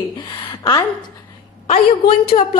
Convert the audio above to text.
And are you going to apply?